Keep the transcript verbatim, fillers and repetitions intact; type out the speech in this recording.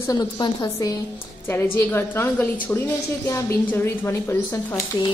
ઉત્પન્ન થશે, જ્યારે જે ઘર ત્રણ ગલી છોડીને છે ત્યાં બિનજરૂરી ધ્વનિ પ્રદૂષણ થશે.